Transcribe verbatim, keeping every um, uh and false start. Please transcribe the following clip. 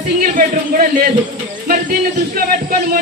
Single bedroom కూడా లేదు. మరి దీన్ని దృష్టిలో పెట్టుకొని.